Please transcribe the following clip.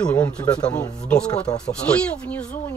И он у тебя там в досках там остался. И внизу.